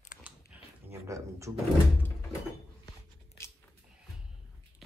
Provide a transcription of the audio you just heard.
Anh em đợi mình chút nữa.